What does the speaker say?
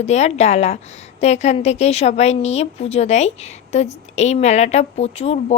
দেওয়ার ডালা। তো এখান থেকে সবাই নিয়ে পুজো দেয়। তো এই মেলাটা প্রচুর।